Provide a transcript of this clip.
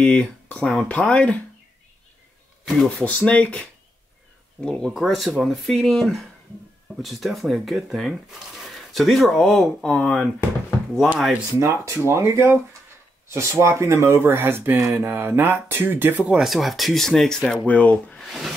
The Clown Pied, beautiful snake, a little aggressive on the feeding, which is definitely a good thing. So these were all on lives not too long ago. So swapping them over has been not too difficult. I still have two snakes that will